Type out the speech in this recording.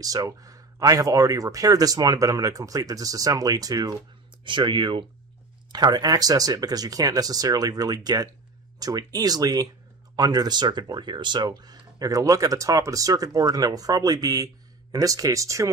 So I have already repaired this one, but I'm going to complete the disassembly to show you how to access it because you can't necessarily really get to it easily under the circuit board here. So you're going to look at the top of the circuit board, and there will probably be, in this case, two